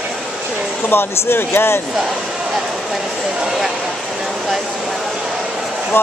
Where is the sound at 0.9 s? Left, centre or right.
Left.